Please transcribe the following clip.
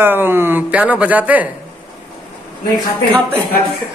Piano बजाते हैं? नहीं, खाते हैं।